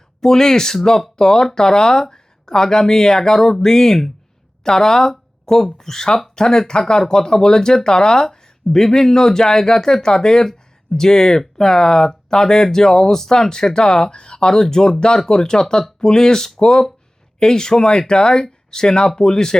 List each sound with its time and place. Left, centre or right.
0.2 s speech: centre